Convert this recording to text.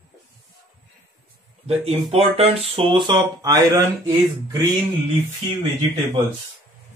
The important source of iron is green leafy vegetables.